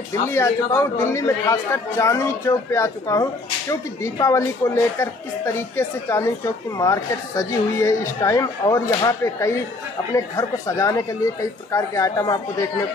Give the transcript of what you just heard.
दिल्ली आ चुका हूँ। दिल्ली में खासकर चांदनी चौक पे आ चुका हूँ, क्योंकि दीपावली को लेकर किस तरीके से चांदनी चौक की मार्केट सजी हुई है इस टाइम, और यहाँ पे कई अपने घर को सजाने के लिए कई प्रकार के आइटम आपको देखने को।